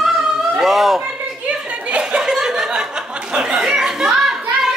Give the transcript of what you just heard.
Wow. Mom, Dad.